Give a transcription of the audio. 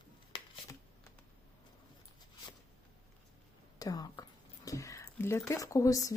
Так. Для тих, в кого